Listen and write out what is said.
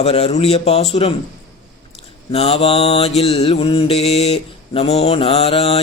அவர் அருளிய பாசுரம் நாவாயில் உண்டே நமோ.